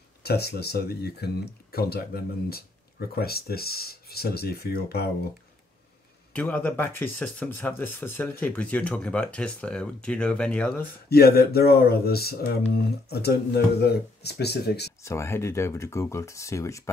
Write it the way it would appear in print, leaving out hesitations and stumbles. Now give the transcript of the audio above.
Tesla so that you can contact them and request this facility for your Powerwall. Do other battery systems have this facility? Because you're talking about Tesla. Do you know of any others? Yeah, there are others. I don't know the specifics. So I headed over to Google to see which